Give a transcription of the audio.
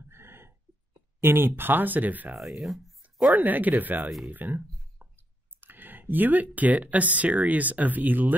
any positive value, or negative value even, you would get a series of